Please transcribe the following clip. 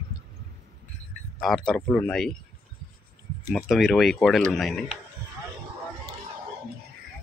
6 తరపులు ఉన్నాయి. మొత్తం 20 కోడెలు ఉన్నాయండి.